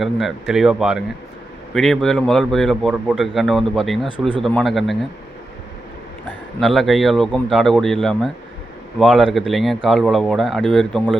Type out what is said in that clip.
தெளிவாக பாருங்கள். வீடியோ பதிவில் முதல் பதிவில் போட்டிருக்க கன்று வந்து பார்த்திங்கன்னா சுழி சுத்தமான கன்றுங்க. நல்ல கை கால் ஊக்கம், தாடகொடி இல்லாமல், வாழை இருக்கத்துலைங்க, கால் வளவோட, அடிவேறு தொங்கல்.